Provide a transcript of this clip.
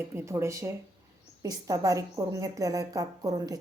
मी थोडेसे पिस्ता बारीक करून घेतलेला आहे, काप करून.